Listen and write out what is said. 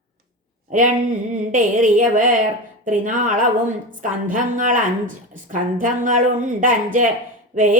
രണ്ടേറിയവർ ത്രിനാളവും സ്കന്ധങ്ങളുണ്ടഞ്ച്.